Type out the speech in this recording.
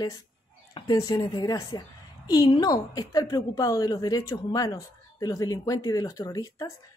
Pensiones de gracia, y no estar preocupado de los derechos humanos de los delincuentes y de los terroristas.